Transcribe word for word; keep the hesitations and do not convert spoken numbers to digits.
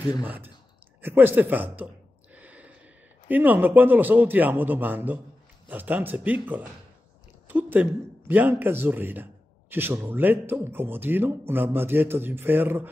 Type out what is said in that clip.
Firmati. E questo è fatto. Il nonno, quando lo salutiamo, domando, la stanza è piccola, tutta in bianca azzurrina. Ci sono un letto, un comodino, un armadietto di ferro.